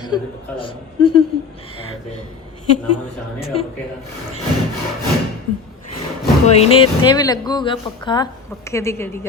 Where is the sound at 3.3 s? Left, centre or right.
Left.